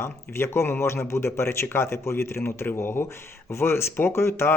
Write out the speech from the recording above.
В якому можна буде перечекати повітряну тривогу в спокою та